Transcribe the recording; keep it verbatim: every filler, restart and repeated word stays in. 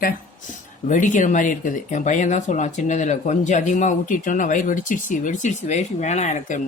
வெடிக்கிற மாதிரி இருக்குது. என் பையன் தான் சொல்லுவான், சின்னதில் கொஞ்சம் அதிகமாக ஊட்டிட்டோன்னா வயிறு வெடிச்சிருச்சு வெடிச்சிருச்சு, வயிறு வேணாம் எனக்கு.